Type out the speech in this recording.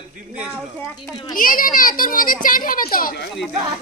নিয়ে যা না, তোর মদের চাট হবে তো।